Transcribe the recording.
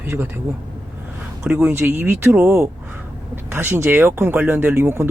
표시가 되고, 그리고 이제 이 밑으로 다시 이제 에어컨 관련된 리모컨도.